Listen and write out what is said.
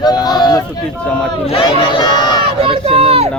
अनुसूचित जमातीमधून आरक्षण मिळावं.